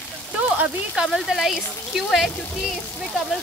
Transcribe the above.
तो अभी कमल तलाई क्यों है? क्योंकि इसमें कमल।